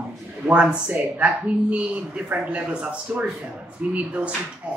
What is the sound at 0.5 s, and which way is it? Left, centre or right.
A man's voice, right.